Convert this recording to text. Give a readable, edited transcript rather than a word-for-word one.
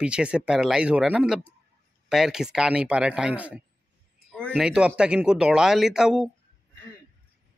पीछे से पैरालाइज हो रहा है ना, मतलब पैर खिसका नहीं पा रहा है टाइम से, नहीं तो अब तक इनको दौड़ा लेता वो।